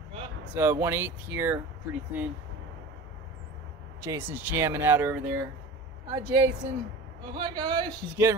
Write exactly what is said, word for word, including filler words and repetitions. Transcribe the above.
It's uh, one eighth here, pretty thin. Jason's jamming out over there. Hi, Jason. Oh, hi, guys. He's getting